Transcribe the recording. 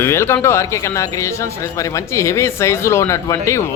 Welcome to RK Kanna creations. Friends, మరి మంచి heavy సైజులో ఉన్నటువంటి